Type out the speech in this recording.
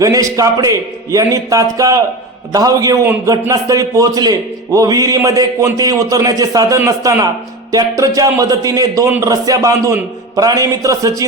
गणेश कापडे यांनी तात्काळ धाव घेऊन घटनास्थळी पोहोचले व विहिरीमध्ये कोणतेही उतरण्याचे साधन नसताना ट्रॅक्टरच्या मदतीने दोन रस्स्या बांधून प्राणीमित्र सचिन.